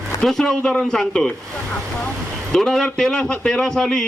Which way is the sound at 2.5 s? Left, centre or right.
Centre.